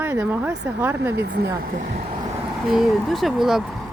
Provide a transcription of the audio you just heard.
Намагаюся гарно відзняти. І дуже була б.